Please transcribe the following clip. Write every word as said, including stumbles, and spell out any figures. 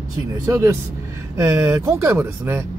新ネシです。えー、今回もですね、